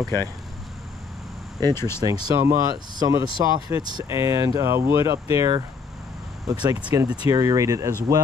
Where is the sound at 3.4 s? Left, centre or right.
Right.